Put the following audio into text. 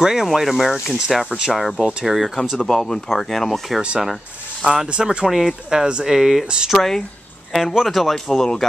Gray and white American Staffordshire Bull Terrier comes to the Baldwin Park Animal Care Center on December 28th as a stray, and what a delightful little guy.